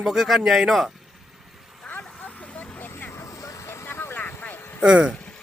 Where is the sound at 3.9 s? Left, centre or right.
Left.